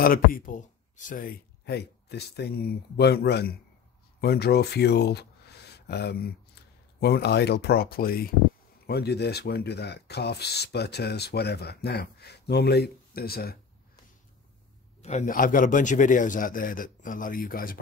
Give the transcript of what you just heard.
Lot of people say, hey, this thing won't run, won't draw fuel, won't idle properly, won't do this, won't do that, coughs, sputters, whatever. Now, normally there's and I've got a bunch of videos out there that a lot of you guys are